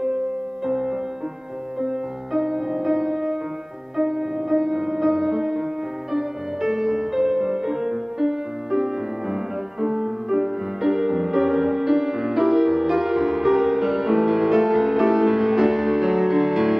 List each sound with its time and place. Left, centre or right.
0.7 s music: centre